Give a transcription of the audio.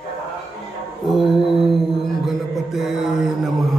ओम गणपते नमः.